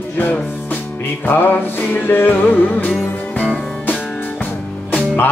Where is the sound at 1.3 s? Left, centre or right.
Left.